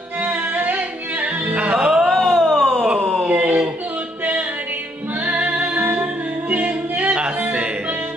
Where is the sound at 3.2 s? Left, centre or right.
Right.